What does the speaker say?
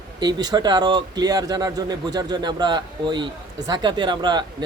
এই বিষয়টা আরও ক্লিয়ার জানার জন্য, বোঝার জন্য আমরা ওই জাকাতের আমরা।